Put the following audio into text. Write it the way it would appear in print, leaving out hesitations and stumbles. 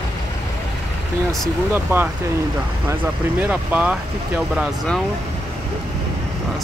Tem a segunda parte ainda, mas a primeira parte, que é o brasão, tá.